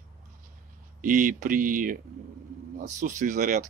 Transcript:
И при отсутствии зарядки.